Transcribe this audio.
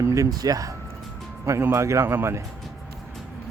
Lim siya. Ngayon umaga lang naman eh.